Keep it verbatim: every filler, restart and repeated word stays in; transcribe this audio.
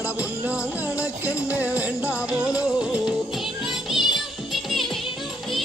പൊന്നാങ്ങളക്കെന്നെ വേണ്ട പോലോ. വേണ്ടെങ്കിലും പിന്നെ വേണമെങ്കിലും.